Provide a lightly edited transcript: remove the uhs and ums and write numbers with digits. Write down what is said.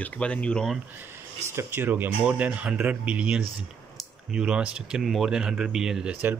उसके बाद neuron structure हो गया, more than 100 billions neuron structure more than 100 billion होता है। सेल।